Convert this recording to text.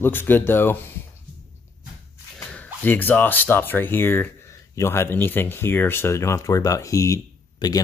Looks good though. The exhaust stops right here. You don't have anything here, so you don't have to worry about heat. But again,